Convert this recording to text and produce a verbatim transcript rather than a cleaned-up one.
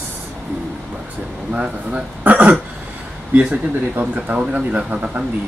Di Barcelona, karena biasanya dari tahun ke tahun kan dilaksanakan di.